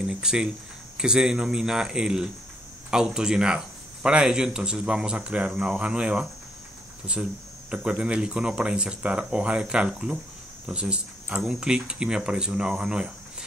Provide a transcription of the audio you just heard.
En Excel que se denomina el autollenado. Para ello, entonces vamos a crear una hoja nueva. Entonces recuerden el icono para insertar hoja de cálculo. Entonces hago un clic y me aparece una hoja nueva.